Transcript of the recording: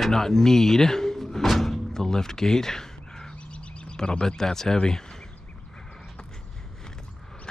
Not need the lift gate, but I'll bet that's heavy.